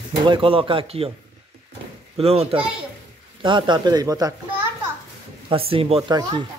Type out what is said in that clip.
Não vai colocar aqui, ó. Pronto. Ah, tá, peraí, botar assim, botar aqui.